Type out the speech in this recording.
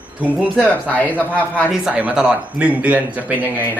ถุงคลุมเสื้อแบบใสสภาพผ้าที่ใส่มาตลอด 1 เดือนจะเป็นยังไงนะ